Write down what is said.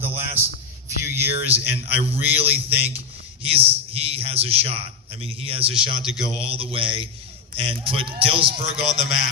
The last few years, and I really think he has a shot. I mean, he has a shot to go all the way and put Dillsburg on the map.